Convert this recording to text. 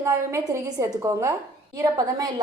வெங்காயமே திருகி சேர்த்துக்கோங்க. ஈரப்பதமே.